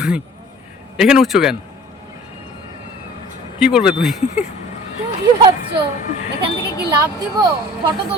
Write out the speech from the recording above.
এখানে উঠছো কেন? কি করবে তুমি? তুমি কি ভাবছো এখান থেকে কি লাভ দিব? ফটো।